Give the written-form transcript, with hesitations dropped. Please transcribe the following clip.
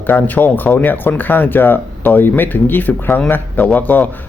การชกของเขาเนี่ยค่อนข้างจะต่อยไม่ถึง 20 ครั้งนะ แต่ว่าก็